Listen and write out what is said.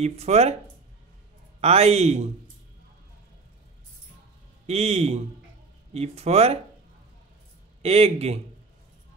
E for eye. E for egg.